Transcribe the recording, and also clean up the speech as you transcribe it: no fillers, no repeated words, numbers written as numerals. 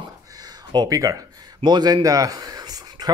Oh, bigger, more than the 12.